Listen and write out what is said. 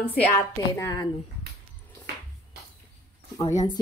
Si ate na ano. O, yan si